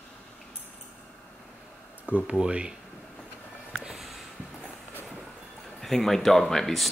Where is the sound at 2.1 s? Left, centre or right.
Right.